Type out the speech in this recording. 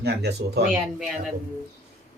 งานยโสธร แม่นแม่น ครับผม อัน